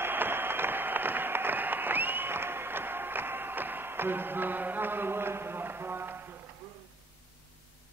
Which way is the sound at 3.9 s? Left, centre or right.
Right.